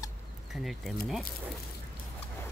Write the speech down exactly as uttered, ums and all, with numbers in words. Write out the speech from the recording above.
그늘 때문에.